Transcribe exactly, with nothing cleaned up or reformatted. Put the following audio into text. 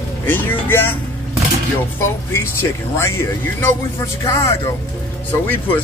And you got your four-piece chicken right here. You know we from Chicago, so we put